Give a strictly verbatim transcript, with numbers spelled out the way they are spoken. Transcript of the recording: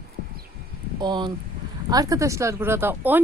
on. Arkadaşlar burada on.